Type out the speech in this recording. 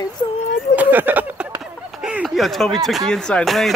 Yo, Toby took the inside lane.